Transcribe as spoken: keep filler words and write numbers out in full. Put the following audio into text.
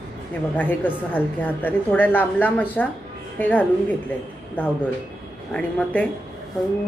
हे बघा, हे कसं हलक्या हाताने थोड्या लांब लांब अशा हे घालून घेतले आहेत धावदोरे आणि मग ते हळू.